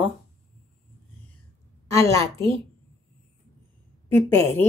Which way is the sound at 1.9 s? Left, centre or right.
Centre.